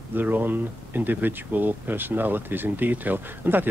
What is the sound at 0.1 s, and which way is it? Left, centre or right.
Speech, right.